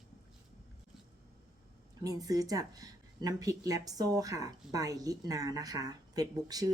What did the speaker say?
มินซื้อจากน้ำพริกแลปโซ่ค่ะ by ลินานะคะ Facebook ชื่อ